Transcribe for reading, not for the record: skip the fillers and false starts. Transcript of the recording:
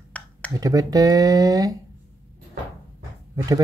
बैठे बैठे बैठे।